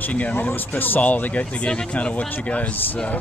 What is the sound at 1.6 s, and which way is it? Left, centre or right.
Speech, left.